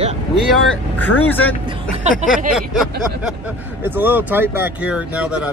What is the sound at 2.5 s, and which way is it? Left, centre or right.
Speech, centre.